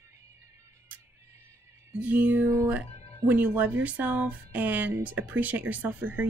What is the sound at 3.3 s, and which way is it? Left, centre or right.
Speech, right.